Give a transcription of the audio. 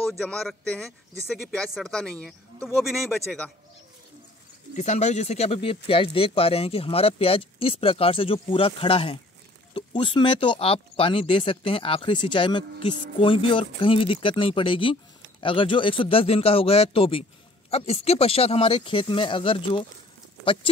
जमा रखते हैं जिससे कि प्याज सड़ता नहीं है, तो वो भी नहीं बचेगा। किसान भाई, जैसे कि आप अभी प्याज देख पा रहे हैं कि हमारा प्याज इस प्रकार से जो पूरा खड़ा है, तो उसमें तो आप पानी दे सकते हैं आखिरी सिंचाई में, कोई भी और कहीं भी दिक्कत नहीं पड़ेगी अगर जो 110 दिन का हो गया तो भी। अब इसके पश्चात हमारे खेत में अगर जो 25